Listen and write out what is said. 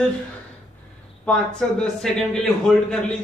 5 से 10 सेकंड के लिए होल्ड कर लीजिए।